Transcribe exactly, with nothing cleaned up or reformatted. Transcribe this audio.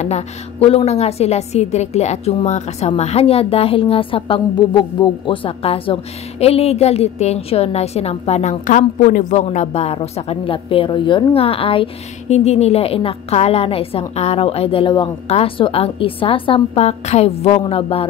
Na kulong na nga sila Cedric Lee at yung mga kasamahan niya dahil nga sa pangbubugbog o sa kasong illegal detention na sinampa ng kampo ni Vhong Navarro sa kanila. Pero yon nga ay hindi nila inakala na isang araw ay dalawang kaso ang isasampa kay Vhong Navarro.